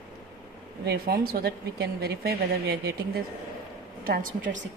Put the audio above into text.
waveform so that we can verify whether we are getting the transmitted signal.